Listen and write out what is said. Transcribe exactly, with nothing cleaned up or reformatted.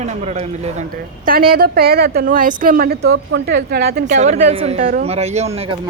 Number అడగండి లేదంటే. తనేదో పేద అతను ఐస్ క్రీమ్ అంటే తోపుకుంటూ వెళ్తున్నాడు, అతనికి ఎవరు తెలుసు ఉంటారు? మరి అయ్యే ఉన్నాయి కదా.